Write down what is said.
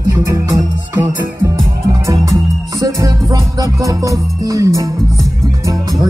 Sipping from the cup of peace.